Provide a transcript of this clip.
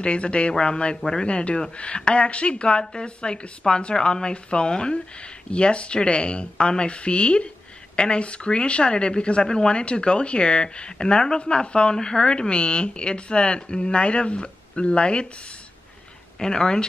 Today's a day where I'm like, what are we gonna do? I actually got this like sponsor on my phone yesterday on my feed, and I screenshotted it because I've been wanting to go here, and I don't know if my phone heard me. It's a Night of Lights in Orange.